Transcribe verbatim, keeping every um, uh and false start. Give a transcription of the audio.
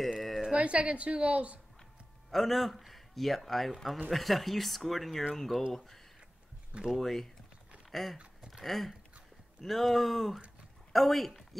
twenty seconds, two goals. Oh no. Yep, I, I'm. You scored in your own goal, boy. Eh, eh. No. Oh wait.